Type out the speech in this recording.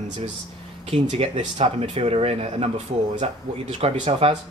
He was keen to get this type of midfielder in at number 4. Is that what you describe yourself as?